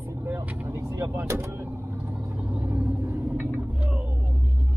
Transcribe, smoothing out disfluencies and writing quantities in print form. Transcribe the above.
Seatbelt. I need to see up on the hood. Oh.